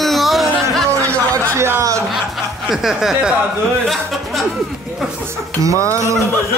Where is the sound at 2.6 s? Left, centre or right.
Centre.